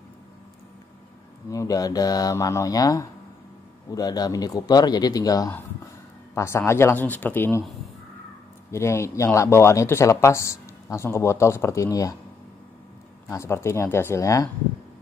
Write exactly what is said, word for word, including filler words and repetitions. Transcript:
Ini udah ada manonya, udah ada mini coupler, jadi tinggal pasang aja langsung seperti ini. Jadi yang bawaannya itu saya lepas langsung ke botol seperti ini ya. Nah, seperti ini nanti hasilnya.